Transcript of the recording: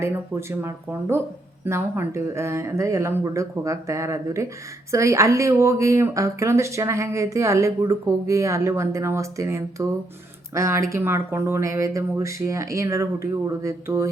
ಗಾಡಿನೂ ಪೂಜೆ ಮಾಡಿಕೊಂಡು ನಾವು ಹೊಂಟೀವಿ. ಅಂದರೆ ಯಲ್ಲಮ್ಮ ಗುಡ್ಡಕ್ಕೆ ಹೋಗಕ್ಕೆ ತಯಾರಾದೀವಿ ರೀ. ಸೊ ಅಲ್ಲಿ ಹೋಗಿ ಕೆಲವೊಂದಿಷ್ಟು ಜನ ಹೆಂಗೈತಿ, ಅಲ್ಲೇ ಗುಡ್ಡಕ್ಕೆ ಹೋಗಿ ಅಲ್ಲಿ ಒಂದಿನ ವಸ್ತಿ ನಿಂತು ಅಡ್ಗೆ ಮಾಡಿಕೊಂಡು ನೈವೇದ್ಯ ಮುಗಿಸಿ ಏನಾರು ಹುಟ್ಗಿ ಉಡೋದಿತ್ತು.